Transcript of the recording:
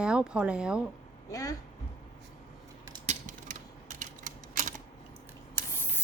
วพอแล้ว นะ